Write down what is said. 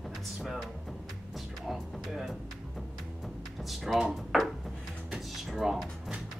That smell. It's strong. Yeah. It's strong. It's strong.